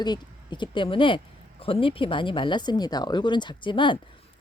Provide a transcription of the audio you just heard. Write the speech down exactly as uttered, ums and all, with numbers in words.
있기 때문에 겉잎이 많이 말랐습니다. 얼굴은 작지만.